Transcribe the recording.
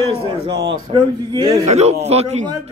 This is awesome. Don't you get it? I don't fucking.